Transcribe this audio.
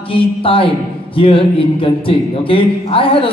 Time here in Genting. Okay, I had a